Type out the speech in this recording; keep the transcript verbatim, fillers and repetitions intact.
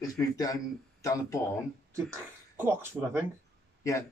It's moved down down the bottom. To Croxford, I think. Yeah.